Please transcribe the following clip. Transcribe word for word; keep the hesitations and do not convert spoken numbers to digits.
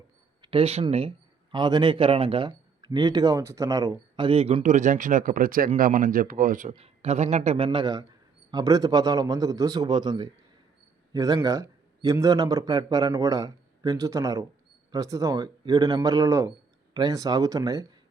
స్టేషన్ని ఆధునీకరణగా నీట్గా ఉంచుతున్నారు. అది గుంటూరు జంక్షన్ యొక్క ప్రత్యేకంగా మనం చెప్పుకోవచ్చు. గతం కంటే మిన్నగా అభివృద్ధి పథంలో ముందుకు దూసుకుపోతుంది. ఈ విధంగా ఎనిమిదో నెంబర్ ప్లాట్ఫారాన్ని కూడా పెంచుతున్నారు. ప్రస్తుతం ఏడు నెంబర్లలో ట్రైన్స్ ఆగుతున్నాయి.